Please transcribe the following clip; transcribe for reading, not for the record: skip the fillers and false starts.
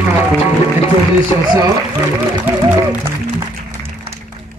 To introduce yourself.